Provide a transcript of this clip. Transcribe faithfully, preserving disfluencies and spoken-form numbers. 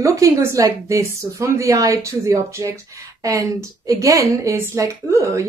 Looking goes like this, so from the eye to the object, and again is like, oh,